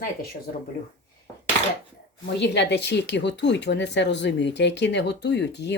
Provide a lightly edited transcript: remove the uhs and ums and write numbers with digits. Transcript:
Знаєте, що зроблю? Це мої глядачі, які готують, вони це розуміють, а які не готують, їм.